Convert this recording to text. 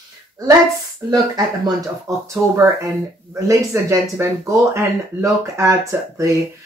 Let's look at the month of October, and ladies and gentlemen, go and look at the